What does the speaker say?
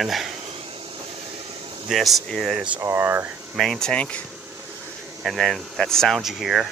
This is our main tank, and then that sound you hear.